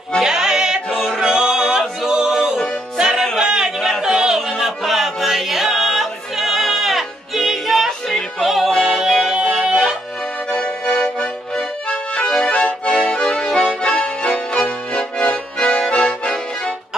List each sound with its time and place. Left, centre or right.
0.2 s music: centre
0.9 s choir: centre
1.2 s music: centre
3.3 s a sound: centre
4.0 s music: centre
10.5 s accordion: centre
15.9 s music: centre